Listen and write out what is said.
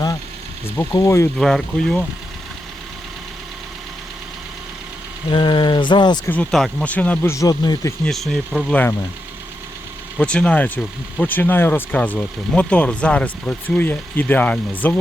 З боковою дверкою. Зразу скажу так, машина без жодної технічної проблеми. Починаю розказувати. Мотор зараз працює ідеально.